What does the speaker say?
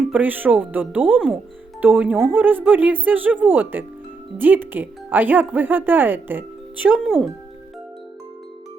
Прийшов додому, то у нього розболівся животик. Дітки, а як ви гадаєте, чому?